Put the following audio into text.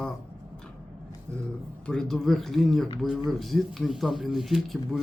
передових лініях бойових зіткнень, там і не тільки бойових.